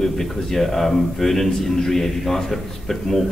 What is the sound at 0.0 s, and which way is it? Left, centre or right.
Speech, centre.